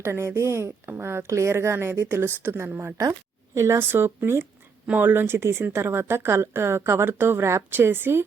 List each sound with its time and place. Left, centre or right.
0.0 s speech: right
3.0 s speech: right